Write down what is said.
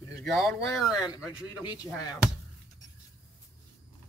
You just go all the way around it. Make sure you don't hit your house.